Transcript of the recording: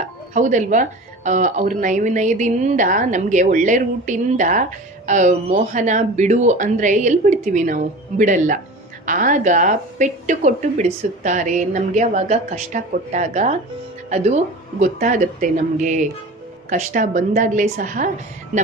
ಹೌದಲ್ವಾ? ಅವ್ರ ನಯವಿನಯದಿಂದ ನಮಗೆ ಒಳ್ಳೆ ರೂಟಿಂದ ಮೋಹನ ಬಿಡು ಅಂದರೆ ಎಲ್ಲಿ ಬಿಡ್ತೀವಿ ನಾವು? ಬಿಡಲ್ಲ. ಆಗ ಪೆಟ್ಟು ಕೊಟ್ಟು ಬಿಡಿಸುತ್ತಾರೆ ನಮಗೆ. ಆವಾಗ ಕಷ್ಟ ಕೊಟ್ಟಾಗ ಅದು ಗೊತ್ತಾಗುತ್ತೆ ನಮಗೆ. ಕಷ್ಟ ಬಂದಾಗಲೇ ಸಹ.